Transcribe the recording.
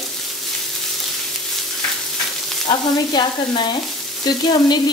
अब हमें क्या करना है, क्योंकि हमने